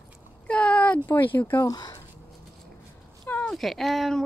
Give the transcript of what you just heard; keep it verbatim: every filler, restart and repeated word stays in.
Good boy, Hugo. Okay, and